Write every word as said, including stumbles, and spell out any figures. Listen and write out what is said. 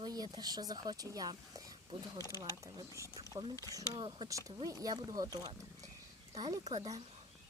Своє те, що захочу, я буду готувати. Ви пишіть в коменти, що хочете ви, я буду готувати. Далі кладемо.